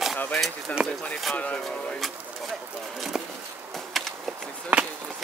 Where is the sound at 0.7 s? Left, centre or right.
Left.